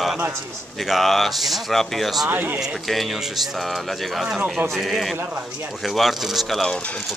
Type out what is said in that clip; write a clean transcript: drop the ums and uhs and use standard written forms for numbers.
Llegadas rápidas de grupos pequeños, está la llegada también de Jorge Duarte, un escalador en